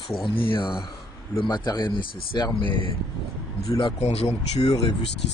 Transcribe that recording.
Fourni le matériel nécessaire, mais vu la conjoncture et vu ce qui